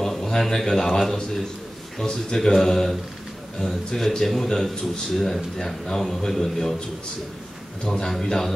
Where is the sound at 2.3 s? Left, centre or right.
Centre.